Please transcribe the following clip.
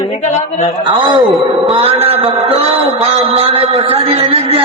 આવો માના ભક્તો, મા અંબાને પ્રસાદી લઈને જ.